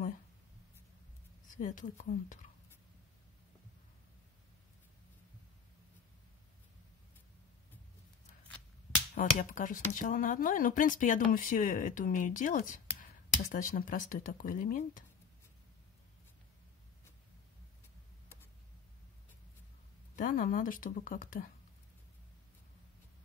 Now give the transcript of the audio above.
Светлый контур. Вот я покажу сначала на одной. Но, в принципе, я думаю, все это умеют делать. Достаточно простой такой элемент. Да, нам надо, чтобы как-то